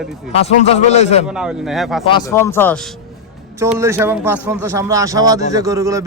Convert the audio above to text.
550 বলেছেন? 550, 40 এবং 550। আমরা আশাবাদী যে গরুগুলো।